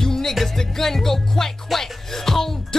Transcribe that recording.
You niggas, the gun go quack quack. I don't